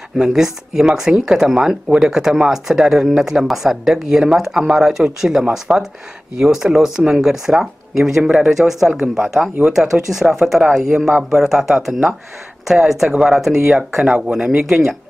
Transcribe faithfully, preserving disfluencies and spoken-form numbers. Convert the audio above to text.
መንግስት የማክሰኝት ከተማን ወደ ከተማ አስተዳደርነት ለማሳደግ የልማት አማራጮችን ለማስፋት የውስጥ ለውስጥ መንገድ ስራ፣ የመጀመሪያ ደረጃ ሆስፒታል ግንባታ፣ የወጣቶች ስራ ፈጠራ የማበረታታትና ተያያዥ ተግባራትን እያከናወነም ይገኛል።